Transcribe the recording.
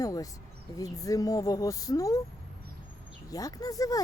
Від зимового сну. Як називається?